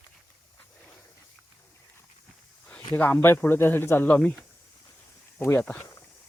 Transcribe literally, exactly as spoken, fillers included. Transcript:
इथे का आंबा आहे पुढं, त्यासाठी चाललो आम्ही. बघूया आता.